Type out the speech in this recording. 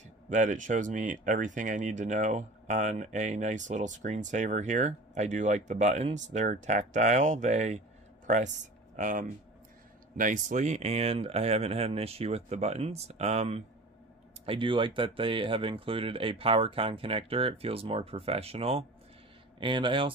That it shows me everything I need to know on a nice little screensaver here. I do like the buttons. They're tactile. They press nicely, and I haven't had an issue with the buttons. I do like that they have included a PowerCon connector. It feels more professional. And I also